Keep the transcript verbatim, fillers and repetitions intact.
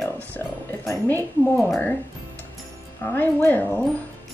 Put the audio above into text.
So if I make more, I will.